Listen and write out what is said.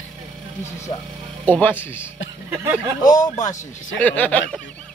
This is Obasis. Obasis.